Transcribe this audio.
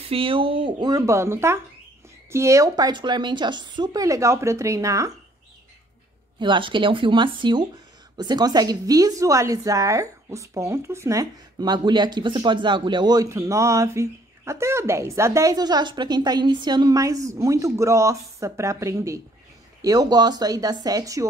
Fio urbano, tá? Que eu particularmente acho super legal pra eu treinar. Eu acho que ele é um fio macio. Você consegue visualizar os pontos, né? Numa agulha aqui, você pode usar a agulha 8, 9, até a 10. A 10 eu já acho pra quem tá iniciando mais muito grossa pra aprender. Eu gosto aí da 7,